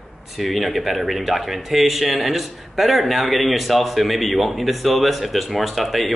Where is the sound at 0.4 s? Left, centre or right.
Centre.